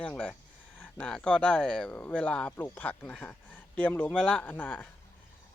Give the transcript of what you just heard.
นื่องเลย นะก็ได้เวลาปลูกผักนะฮะเตรียมหลุมไว้ละนะ